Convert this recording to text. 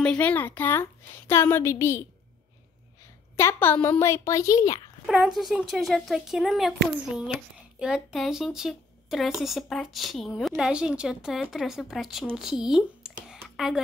Mamãe vai lá, tá? Toma, Bibi. Tá bom, mamãe, pode ir lá. Pronto, gente, eu já tô aqui na minha cozinha. Eu até, gente, trouxe esse pratinho, né, gente? Eu até trouxe o pratinho aqui. Agora